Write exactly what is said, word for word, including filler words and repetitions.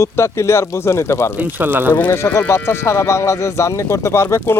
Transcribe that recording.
দুধটা ক্লিয়ার বুঝে নিতে পারবে। ইনশাল্লাহ। এবং এ সকল বাচ্চা সারা বাংলাদেশ জার্নি করতে পারবে, কোনো।